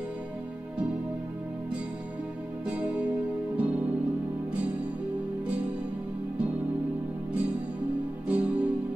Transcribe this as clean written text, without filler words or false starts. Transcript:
(no speech)